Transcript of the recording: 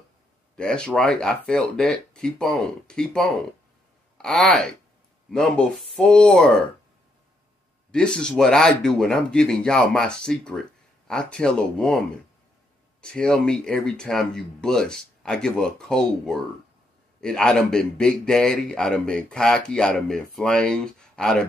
That's right. I felt that. Keep on. Keep on. All right. Number 4. This is what I do when I'm giving y'all my secret. I tell a woman, tell me every time you bust. I give her a code word. I done been Big Daddy. I done been cocky. I done been flames. I done